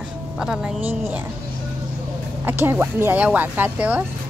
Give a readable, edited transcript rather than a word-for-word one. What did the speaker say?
Para la niña. Aquí hay, mira, hay aguacate, ¿vos?